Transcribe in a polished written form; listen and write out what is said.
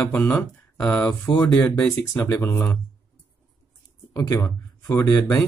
பண்ணால் 4 divide by 6னு apply பண்ணலாம். ஓகேவா? 4 divide by.